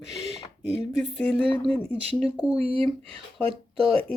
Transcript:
Elbiselerinin içine koyayım. Hatta.